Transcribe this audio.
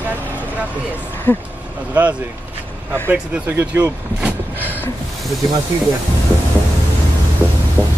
Φωτογραφίες. Μας βγάζει. Θα παίξετε στο YouTube. Ετοιμαστείτε.